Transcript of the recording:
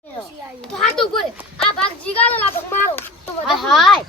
તો હા, તું બોલે, આ ભાગ જીગાનો, આ ભાગ મારો તો. હાય હાય.